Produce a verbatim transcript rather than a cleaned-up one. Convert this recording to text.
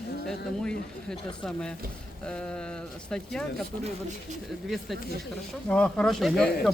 Это мой, это самое, э, статья, которая вот э, две статьи, хорошо? А, хорошо, я, я.